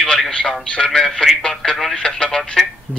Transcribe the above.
वालेकुम सलाम सर, मैं फरीद बात कर रहा हूँ जी फैसलाबाद से।